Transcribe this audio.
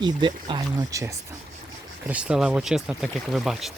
Ідеально чиста. Кришталево чиста, так як ви бачите.